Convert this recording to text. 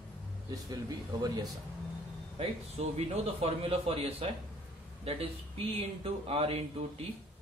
This will be our SI, right? So we know the formula for SI, that is P into R into T.